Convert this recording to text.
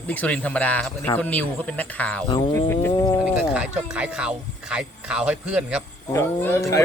บิ๊กสุรินทร์ธรรมดาครับอันนี้เขานิวเขาเป็นนักข่าว โอ้ อันนี้ก็ขายชอบขายข่าวขายข่าวให้เพื่อนครับ โอ้ เป็นคน